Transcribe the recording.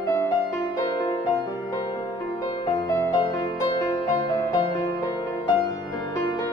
(no speech)